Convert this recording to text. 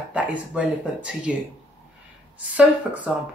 that is relevant to you. So for example,